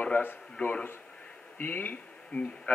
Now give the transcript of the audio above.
Zorras, loros y